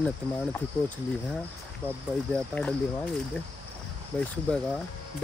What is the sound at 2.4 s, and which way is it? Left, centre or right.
Speech, centre.